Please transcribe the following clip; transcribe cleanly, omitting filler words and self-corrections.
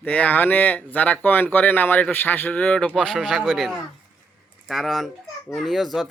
তো এখানে যারা কমেন্ট করেন, আমার একটু শাশুড়ির একটু প্রশংসা করেন, কারণ উনিও যত।